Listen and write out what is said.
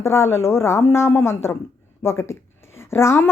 మంత్రాలలో రామ్నామ మంత్రం ఒకటి. రామ.